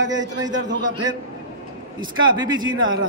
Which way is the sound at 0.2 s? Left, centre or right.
Right.